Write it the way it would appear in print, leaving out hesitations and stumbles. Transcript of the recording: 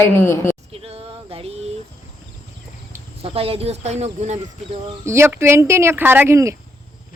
नाही आहे. बिस्किट गाडी सकाळच्या दिवस काही नको घेऊन बिस्किट. एक 20 आणि एक खारा घेऊन घे.